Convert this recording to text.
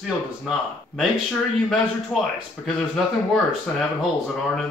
Steel does not. Make sure you measure twice because there's nothing worse than having holes that aren't in.